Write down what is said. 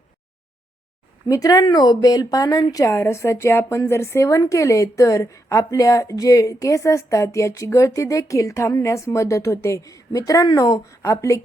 मित्रांनो, बेलपानांच्या रसाचे आपण जर सेवन केले तर आपल्या जे केस असतात याची गळती देखील थांबण्यास मदत होते. मित्रांनो, आपले.